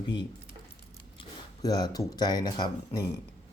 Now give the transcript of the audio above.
พี่ เพื่อถูกใจนะครับนี่